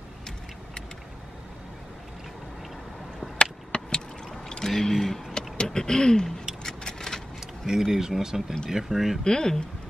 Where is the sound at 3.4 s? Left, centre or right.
Centre.